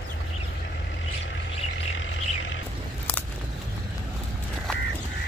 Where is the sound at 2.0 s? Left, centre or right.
Left.